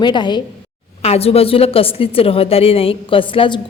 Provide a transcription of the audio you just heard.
आहे. आजूबाजूला कसलीच रहदारी नाही, कसलाच.